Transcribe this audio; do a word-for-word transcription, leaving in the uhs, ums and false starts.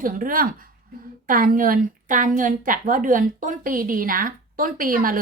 ถึงเรื่อง การเงินการเงินจัดว่าเดือนต้นปีดีนะ ต้นปีมาเลย